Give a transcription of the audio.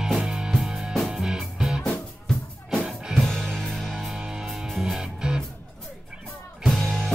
(no speech)